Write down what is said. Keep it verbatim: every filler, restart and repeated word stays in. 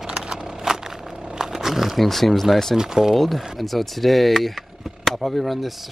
Everything seems nice and cold. And so today, I'll probably run this